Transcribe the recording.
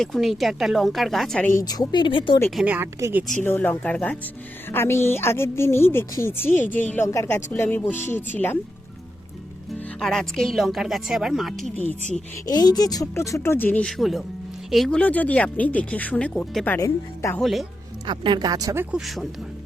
দেখুন, এইটা একটা লঙ্কার গাছ, আর এই ঝোপের ভেতর এখানে আটকে গেছিল লঙ্কার গাছ। আমি আগের দিনই দেখিয়েছি, এই যে এই লঙ্কার গাছগুলো আমি বসিয়েছিলাম, আর আজকে এই লঙ্কার গাছে আবার মাটি দিয়েছি। এই যে ছোট্ট ছোট্ট জিনিসগুলো, এইগুলো যদি আপনি দেখে শুনে করতে পারেন তাহলে আপনার গাছ হবে খুব সুন্দর।